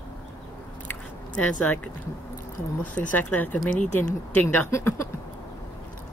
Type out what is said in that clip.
That's like almost exactly like a mini ding dong.